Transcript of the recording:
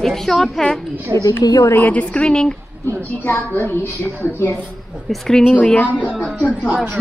एक शॉप है, ये देखिए ये हो रही है जी स्क्रीनिंग, स्क्रीनिंग हुई है।